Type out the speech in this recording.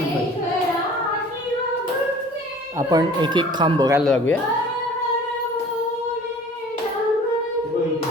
आपण एक एक खांब बघायला लागूया.